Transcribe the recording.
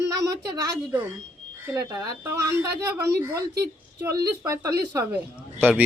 নাম হচ্ছে রাজডোম ছেলেটার, আর তাও আন্দাজে আমি বলছি 40-45 হবে। তার।